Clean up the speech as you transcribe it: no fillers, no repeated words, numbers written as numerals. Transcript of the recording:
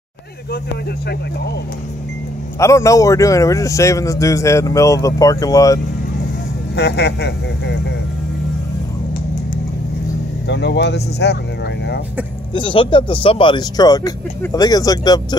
I need to go through and just check like all of them. I don't know what we're doing. We're just shaving this dude's head in the middle of the parking lot. Don't know why this is happening right now. This is hooked up to somebody's truck. I think it's hooked up to.